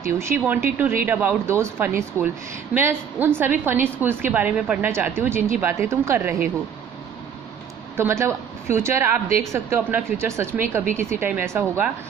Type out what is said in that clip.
हूँ। She wanted to read about those funny school. मैं उन सभी फनी स्कूल्स के बारे में पढ़ना चाहती हूँ जिनकी बातें तुम कर रहे हो। तो मतलब फ्यूचर आप देख सकते हो, अपना फ्यूचर सच में कभी किसी टाइम ऐसा होगा।